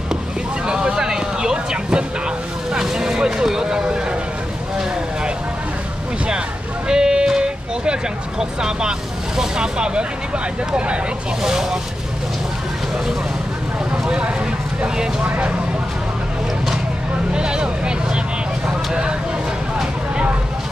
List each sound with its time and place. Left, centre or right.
0.7 s vehicle: right
3.3 s a sound: centre
6.9 s vehicle: centre
9.4 s speech: right
11.4 s speech: centre
17.3 s vehicle: right